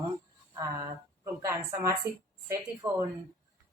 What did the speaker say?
โครงการ Smart Safety Phone.